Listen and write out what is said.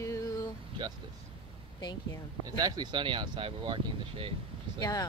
Justice. Thank you. It's actually sunny outside. We're walking in the shade. Just like Yeah.